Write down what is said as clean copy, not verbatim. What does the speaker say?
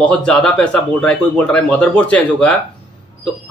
बहुत ज्यादा पैसा बोल रहा है, कोई बोल रहा है मदरबोर्ड चेंज होगा। तो।